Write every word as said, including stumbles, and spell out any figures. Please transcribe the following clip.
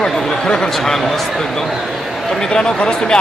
वाटलं तुला खरं खरं? छान, मस्त एकदम. तर मित्रांनो, खरंच तुम्ही.